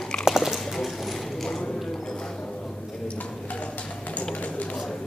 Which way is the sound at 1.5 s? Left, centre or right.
Centre.